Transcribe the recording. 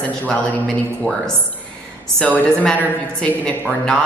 Sensuality Minicourse. So it doesn't matter if you've taken it or not.